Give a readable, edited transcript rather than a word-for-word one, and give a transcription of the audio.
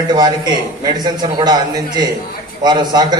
వారికి మెడిసిన్స్ కూడా అందించి వారు సహకరి.